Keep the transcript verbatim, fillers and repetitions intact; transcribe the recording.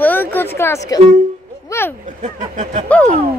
We'll go to Glasgow. Whoa! Woo!